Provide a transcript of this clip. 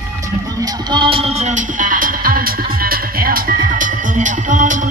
Vamos todos dançar. Vamos todos.